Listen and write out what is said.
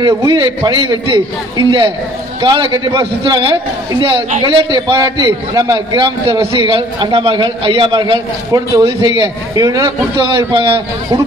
உயிரை பணியை வைத்து இந்த காலை கண்டிப்பாக சுற்றுறாங்க. இந்த விளையாட்டை பாராட்டி நம்ம கிராமத்து ரசிகர்கள், அண்ணாமார்கள், ஐயாமார்கள் கொடுத்து உதவி செய்யுங்க. இவங்க கொடுத்தவங்க இருப்பாங்க.